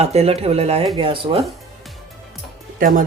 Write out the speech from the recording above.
पातेलं ठेवलेलं आहे गॅसवर, त्यामध्ये.